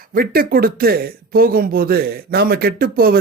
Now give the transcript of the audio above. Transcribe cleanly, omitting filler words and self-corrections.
விட்டு கொடுத்து போகும்போது நாம கெட்டு போவது.